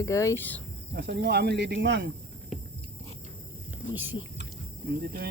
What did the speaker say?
Guys, Nasaan yung aming leading man? Busy. Nandito na.